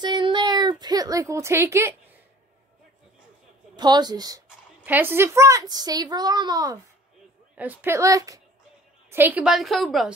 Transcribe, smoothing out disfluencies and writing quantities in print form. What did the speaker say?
In there, Pitlick will take it. Pauses. Passes in front. Save Varlamov. There's Pitlick. Taken by the Cobras.